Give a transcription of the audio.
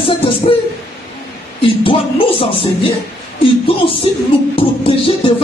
Saint-Esprit, il doit nous enseigner, il doit aussi nous protéger devant.